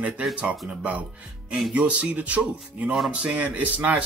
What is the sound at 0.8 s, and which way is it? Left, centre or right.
Speech, right.